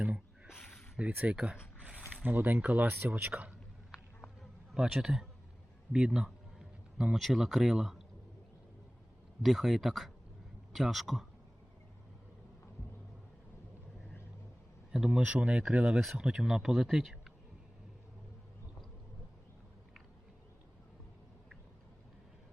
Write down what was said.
Дивіться, яка молоденька ластівочка. Бачите? Бідна, намочила крила. Дихає так тяжко. Я думаю, що в неї крила висохнуть і вона полетить.